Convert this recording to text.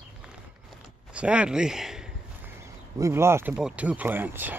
Sadly, we've lost about 2 plants.